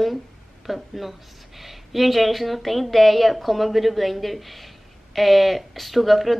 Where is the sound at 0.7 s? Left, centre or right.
Centre.